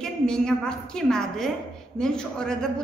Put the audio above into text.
Menga vaqt kelmadi. Men shu orada bu.